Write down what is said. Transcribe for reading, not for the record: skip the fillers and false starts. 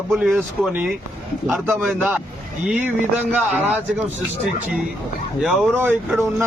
డబ్బులు వేసుకొని, అర్థమైందా, ఈ విధంగా అరాచకం సృష్టించి ఎవరో ఇక్కడ ఉన్న.